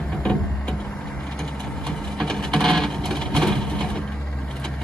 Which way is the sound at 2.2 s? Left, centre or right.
Centre.